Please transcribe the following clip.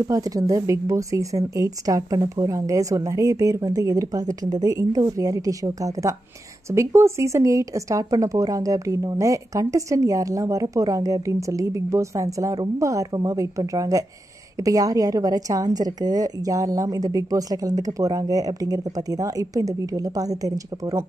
எதிர்பார்த்துட்டு இருந்த Bigg Boss season 8 start பண்ண போகிறாங்க. ஸோ நிறைய பேர் வந்து எதிர்பார்த்துட்டு இருந்தது இந்த ஒரு ரியாலிட்டி ஷோக்காக தான். So Bigg Boss season 8 start பண்ண போகிறாங்க அப்படின்னோடனே கண்டஸ்டன்ட் யாரெல்லாம் வர போகிறாங்க அப்படின்னு சொல்லி Bigg Boss fans எல்லாம் ரொம்ப ஆர்வமாக வெயிட் பண்ணுறாங்க. இப்போ யார் யார் வர சான்ஸ் இருக்குது, யாரெல்லாம் இந்த பிக் பாஸில் கலந்துக்க போகிறாங்க அப்படிங்கிறத பற்றி தான் இப்போ இந்த வீடியோவில் பார்த்து தெரிஞ்சுக்க போகிறோம்.